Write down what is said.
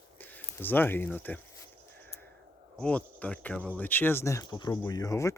Загинути. От таке величезне. Попробую його викопати.